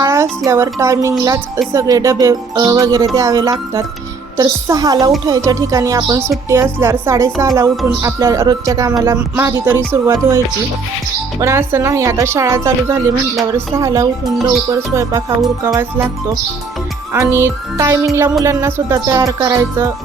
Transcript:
शाळा असल्यावर टायमिंगलाच सगळे डबे वगैरे द्यावे लागतात. तर 6ला उठायच्या ठिकाणी आपण सुट्टी असल्यावर 6:30ला उठून आपल्या रोजच्या कामाला माझी तरी सुरुवात व्हायची. पण असं नाही, आता शाळा चालू झाली म्हटल्यावर 6ला उठून लवकर स्वयंपाक हा उरकावाच लागतो आणि टायमिंगला मुलांनासुद्धा तयार करायचं.